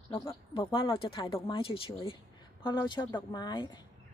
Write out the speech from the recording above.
เราก็บอกว่าเราจะถ่ายดอกไม้เฉยๆ เพราะเราชอบดอกไม้